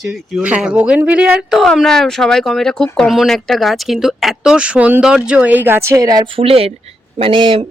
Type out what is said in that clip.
হ্যাঁ, বোগেনভিলিয়ার তো আমরা সবাই কম, এটা খুব কমন একটা গাছ, কিন্তু এত সৌন্দর্য এই গাছের আর ফুলের, মানে।